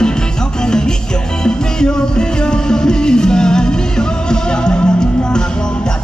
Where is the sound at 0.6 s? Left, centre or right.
Left.